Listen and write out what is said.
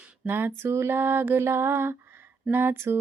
नाचू लागला, नाचू.